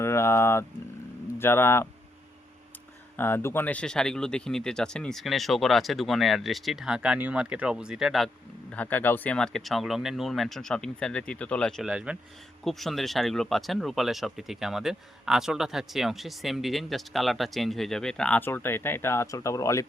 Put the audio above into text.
যারা দোকানে এসে শাড়িগুলো দেখে নিতে চাচ্ছেন, স্ক্রিনে শো করা আছে দোকানের অ্যাড্রেসটি। ঢাকা নিউ মার্কেটের অপোজিটে, ঢাকা গাউসিয়া মার্কেট সংলগ্নে নূর ম্যানশন শপিং সেন্টারের তৃতীয়তলায় চলে আসবেন। খুব সুন্দর শাড়িগুলো পাচ্ছেন রূপালের শপটি থেকে। আমাদের আঁচলটা থাকছে এই অংশে same design, just কালারটা চেঞ্জ হয়ে যাবে। এটা আঁচলটা, এটা আঁচলটা আবার অলিভ।